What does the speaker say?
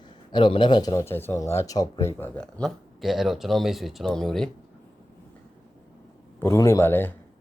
အဲ့တော့မနက်ဖြန်ကျွန်တော်ကြိုက်ဆုံး56 break ပါဗျနော်ကဲအဲ့တော့ကျွန်တော်မိတ်ဆွေကျွန်တော်မျိုးတွေဗုဒ္ဓဟူးနေ့မှာလဲ။